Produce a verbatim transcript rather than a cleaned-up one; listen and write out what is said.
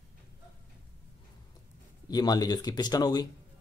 ये मान लीजिए उसकी पिस्टन हो गई।